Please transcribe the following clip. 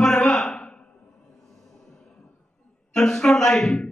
Forever. That's called life.